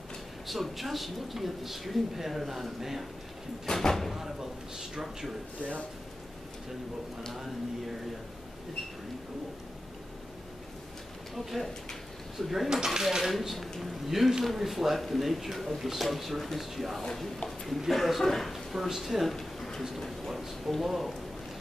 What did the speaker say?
So just looking at the stream pattern on a map can tell you a lot about the structure at depth, tell you what went on in the area. It's pretty cool. Okay, so drainage patterns usually reflect the nature of the subsurface geology and give us a first hint as to what's below.